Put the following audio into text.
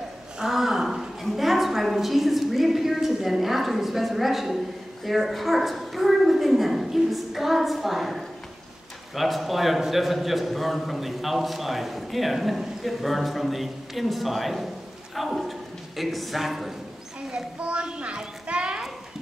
Ah, and that's why when Jesus reappeared to them after his resurrection, their hearts burned within them. It was God's fire. God's fire doesn't just burn from the outside in, it burns from the inside out. Exactly. And it burns my bed.